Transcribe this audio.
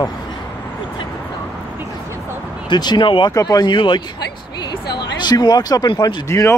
Protect himself because he insulted me. Did she not walk up on you like? She punched me, so I don't She walks up and punches. Do you know